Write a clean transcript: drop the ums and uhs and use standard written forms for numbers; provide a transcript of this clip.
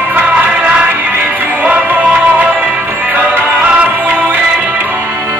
Ka ʻāina ivi kuamoʻo ka lāhui.